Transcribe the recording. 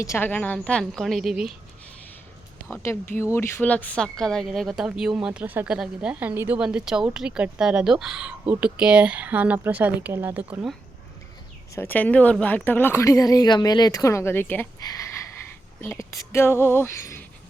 Reach ಆಗೋಣ ಅಂತ ಅಂದ್ಕೊಂಡಿದ್ದೀವಿ. What A ಬ್ಯೂಟಿಫುಲ್ಲಾಗಿ ಸಕ್ಕತ್ತಾಗಿದೆ ಗೊತ್ತಾ? ವ್ಯೂ ಮಾತ್ರ ಸಕ್ಕತ್ತಾಗಿದೆ. ಆ್ಯಂಡ್ ಇದು ಬಂದು ಚೌಟ್ರಿ ಕಟ್ತಾ ಇರೋದು, ಊಟಕ್ಕೆ, ಅನ್ನಪ್ರಸಾದಕ್ಕೆ ಎಲ್ಲ ಅದಕ್ಕೂ. ಸೊ ಚಂದು ಅವ್ರು ಬ್ಯಾಗ್ ತಗೊಳಕೊಂಡಿದ್ದಾರೆ ಈಗ ಮೇಲೆ ಎತ್ಕೊಂಡು ಹೋಗೋದಕ್ಕೆ. Let's go.